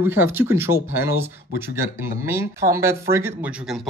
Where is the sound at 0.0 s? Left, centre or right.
Centre.